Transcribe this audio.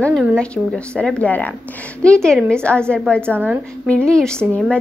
Nümunə kimi göstərə bilərəm. Liderimiz Azərbaycanın milli irsini,